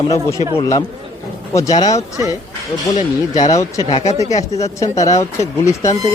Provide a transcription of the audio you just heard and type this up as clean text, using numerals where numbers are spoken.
আমরাও বসে পড়লাম। ও যারা হচ্ছে বলে নি, যারা হচ্ছে ঢাকা থেকে আসতে যাচ্ছেন তারা হচ্ছে গুলিস্তান থেকে।